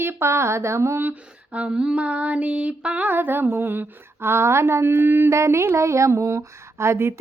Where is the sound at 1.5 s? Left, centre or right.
Centre.